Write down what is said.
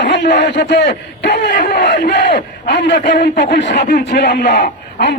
হামলা এসেছে, কেন এগুলো আসবে? আমরা কারণ তখন স্বাধীন ছিলাম না। আমরা।